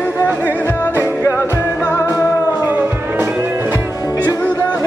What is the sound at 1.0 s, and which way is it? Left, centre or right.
Music, left.